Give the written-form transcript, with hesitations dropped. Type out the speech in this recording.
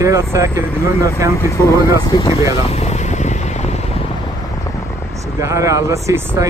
Säkert 150-200 stycken redan. Så det här är allra sista.